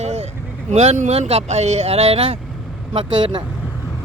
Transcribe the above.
เหมือนกับไอ้อะไรนะ มาเกิดน่ะ